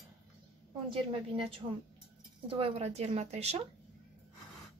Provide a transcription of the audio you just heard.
وندير ما بيناتهم دويوره ديال مطيشه.